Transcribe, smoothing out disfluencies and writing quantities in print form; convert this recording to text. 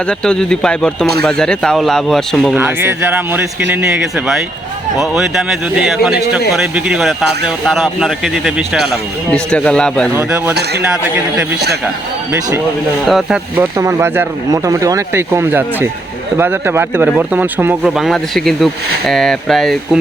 বাজারটাও যদি পায় বর্তমান বাজারে, তাও লাভ হওয়ার সম্ভাবনা আছে। আগে যারা মরিচ কিনে নিয়ে গেছে ভাই, ওই দামে যদি এখন স্টক করে বিক্রি করে, তারাও আপনার কেজিতে 20 টাকা লাভ হবে। 20 টাকা লাভ আসবে। ওদের কিনা আছে কেজিতে 20 টাকা বেশি। তো অর্থাৎ বর্তমান বাজার মোটামুটি অনেকটাই কম যাচ্ছে, তো বাজারটা বাড়তে পারে। বর্তমান সমগ্র বাংলাদেশে কিন্তু প্রায়।